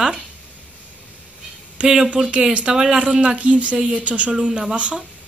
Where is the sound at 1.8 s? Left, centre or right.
Right.